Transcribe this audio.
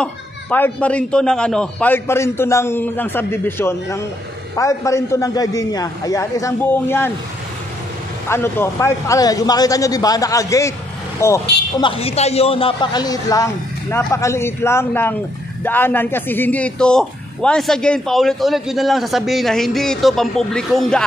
Part pa rin to ng ano, part pa rin to ng subdivision, part pa rin to ng Gardenia. Ayan, isang buong yan. Ano to? Part, ano, yung makita nyo, di ba, naka-gate. Oh, kung makikita nyo, napakaliit lang. Napakaliit lang ng daanan kasi hindi ito, once again, paulit-ulit yun na lang sasabihin na hindi ito pampublikong daan.